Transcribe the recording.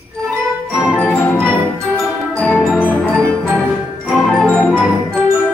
(no speech)